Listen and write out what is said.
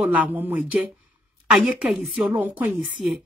Ọ̀la àwọn ọmọ ẹ jẹ́. Ayé kẹ̀yìn sí Ọlọ́run kẹ̀yìn sí ẹ.